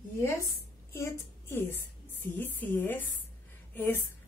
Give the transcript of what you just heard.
Yes, it is. Sí, sí es. Es.